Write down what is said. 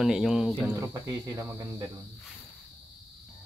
Yung ganun. Sentro pati sila maganda doon.